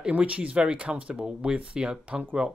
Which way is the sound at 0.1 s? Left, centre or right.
Right.